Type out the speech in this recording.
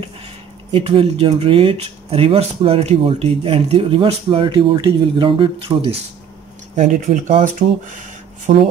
It will generate reverse polarity voltage, and the reverse polarity voltage will ground it through this, and it will cause to flow.